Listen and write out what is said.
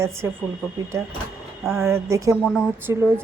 গেছে ফুলকপিটা। দেখে মনে হচ্ছিল।